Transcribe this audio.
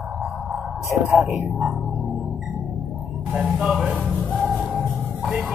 唔使都睇下幾遠啊！ Service over.